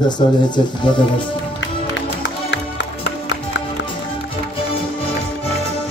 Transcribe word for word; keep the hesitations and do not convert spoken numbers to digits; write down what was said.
Предоставляется благодарность.